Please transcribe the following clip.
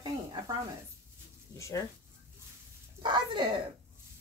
Paint, I promise. You sure? Positive.